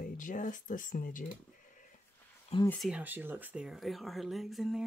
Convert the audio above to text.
Just a smidget. Let me see how she looks there. Are her legs in there?